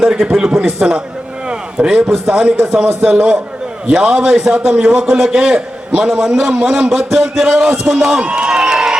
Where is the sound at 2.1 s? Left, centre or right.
Centre.